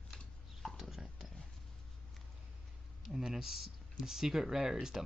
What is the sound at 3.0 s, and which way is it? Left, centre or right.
Speech, centre.